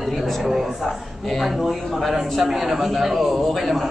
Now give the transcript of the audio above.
Dreams ko. And parang sabi niya naman na, oo, okay lang naman.